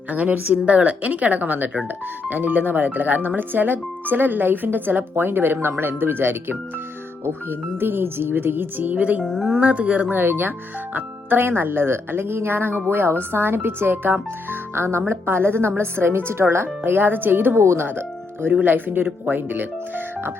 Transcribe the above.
അങ്ങനെ ഒരു ചിന്തകൾ എനിക്കടക്കം വന്നിട്ടുണ്ട്. ഞാനില്ലെന്ന് പറയത്തില്ല. കാരണം നമ്മൾ ചില ചില ലൈഫിന്റെ ചില പോയിന്റ് വരും, നമ്മൾ എന്ത് വിചാരിക്കും, ഓ എന്തിനീ ജീവിതം, ഈ ജീവിതം ഇന്ന് തീർന്നു കഴിഞ്ഞാൽ അത്രയും നല്ലത്, അല്ലെങ്കിൽ ഞാൻ അങ്ങ് പോയി അവസാനിപ്പിച്ചേക്കാം. നമ്മൾ പലതും നമ്മൾ ശ്രമിച്ചിട്ടുള്ള അറിയാതെ ചെയ്തു പോകുന്ന അത് ഒരു ലൈഫിന്റെ ഒരു പോയിന്റിൽ.